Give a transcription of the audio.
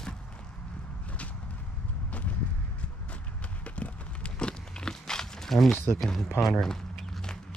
I'm just looking and pondering.